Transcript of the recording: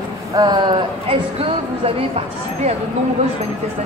Est-ce que vous avez participé à de nombreuses manifestations?